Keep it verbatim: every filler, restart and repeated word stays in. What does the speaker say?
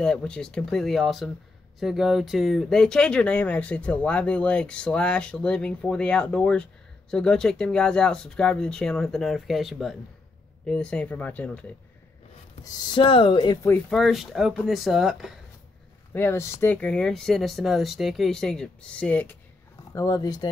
Which is completely awesome. So go to, they changed their name actually to Lively Leg slash Living for the Outdoors. So go check them guys out, subscribe to the channel, hit the notification button. Do the same for my channel too. So if we first open this up, we have a sticker here. He sent us another sticker. These things are sick. I love these things.